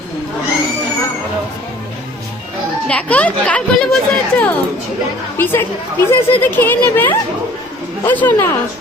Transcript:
দেখো কার কোলে বসে আছো, পিসার সাথে খেয়ে নেবে। ও সোনা।